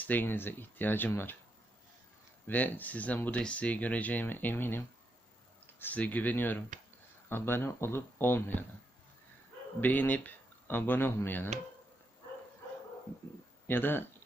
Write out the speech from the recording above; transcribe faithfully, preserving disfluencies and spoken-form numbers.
Desteğinize ihtiyacım var. Ve sizden bu desteği göreceğime eminim. Size güveniyorum. Abone olup olmayana, beğenip abone olmayana ya da.